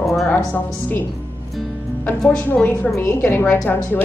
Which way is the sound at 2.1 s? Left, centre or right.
Left.